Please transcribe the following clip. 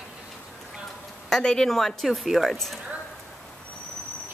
And they didn't want two fjords.